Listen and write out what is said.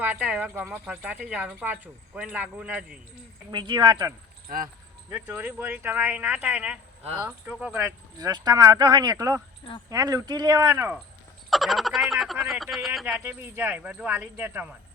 વાત એવા ગામમાં ફરતા થઈ જવાનું પાછું, કોઈને લાગવું ના જોઈએ. બીજી વાત, જો ચોરી બોરી તમારી ના થાય ને, તો કોઈક રસ્તામાં આવતો હોય ને એકલો, ત્યાં લૂંટી લેવાનો, ધમકાઈ નાખવાનો, એટલે એ જાતે બી જાય, બધું આલી જ દે તમને.